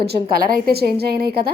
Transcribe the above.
కొంచెం కలర్ అయితే చేంజ్ అయినాయి కదా.